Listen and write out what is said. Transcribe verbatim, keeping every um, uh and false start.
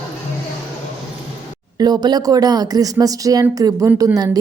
లోపల కూడా Christmas tree and crib ఉంటుందండి.